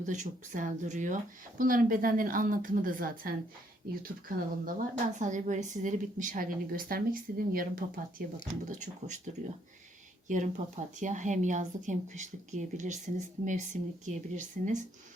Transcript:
Bu da çok güzel duruyor. Bunların bedenlerin anlatımı da zaten YouTube kanalımda var. Ben sadece böyle sizlere bitmiş halini göstermek istedim. Yarım papatya, bakın bu da çok hoş duruyor. Yarım papatya, hem yazlık hem kışlık giyebilirsiniz. Mevsimlik giyebilirsiniz.